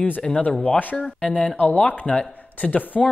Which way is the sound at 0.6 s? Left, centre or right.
Left.